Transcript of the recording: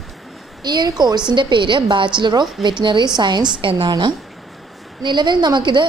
ഈ ഒരു കോഴ്സിന്റെ പേര് bachelor of veterinary science എന്നാണ്. നിലവിൽ നമുക്കിത്